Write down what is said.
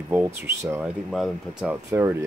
volts or so. I think my other one puts out 30.